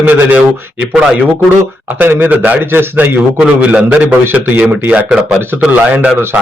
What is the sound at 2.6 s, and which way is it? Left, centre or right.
Speech, right.